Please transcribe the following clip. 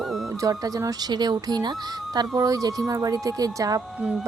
জ্বরটা যেন সেরে ওঠেই না। তারপর ওই জেঠিমার বাড়ি থেকে যা।